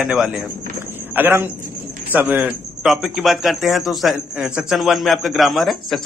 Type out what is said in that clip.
रहने वाले हैं। अगर हम सब टॉपिक की बात करते हैं तो सेक्शन 1 में आपका ग्रामर है, सेक्शन